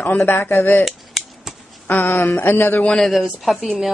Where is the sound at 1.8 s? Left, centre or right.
Left.